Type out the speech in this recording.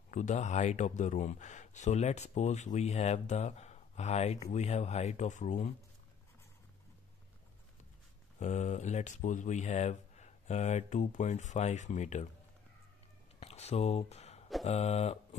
To the height of the room. So let's suppose we have the height, we have height of room. Let's suppose we have 2.5 meter. So